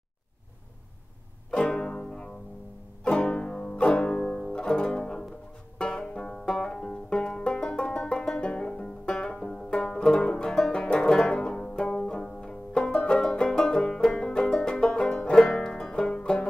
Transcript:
(no speech)